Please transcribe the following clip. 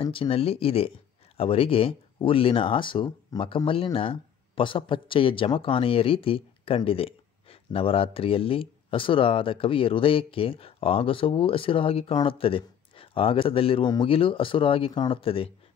ಅಂಚಿನಲ್ಲಿ ಇದೆ. ಅವರಿಗೆ ಹುಲ್ಲಿನ ಹಾಸು ಮಖಮಲ್ಲಿನ ಪೊಸಪಚ್ಚೆಯ ಜಮಖಾನೆಯ ರೀತಿ ಕಂಡಿದೆ. ನವರಾತ್ರಿಯಲ್ಲಿ ಹಸುರಾದ ಕವಿಯ ಹೃದಯಕ್ಕೆ ಆಗಸವೂ ಹಸಿರಾಗಿ ಕಾಣುತ್ತದೆ. ಆಗಸದಲ್ಲಿರುವ ಮುಗಿಲು ಹಸುರಾಗಿ ಕಾಣುತ್ತದೆ.